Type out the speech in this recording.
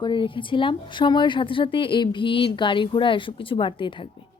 করে রেখেছিলাম। সময়ের সাথে সাথে এই ভিড়, গাড়ি ঘোড়া এসব কিছু বাড়তেই থাকবে।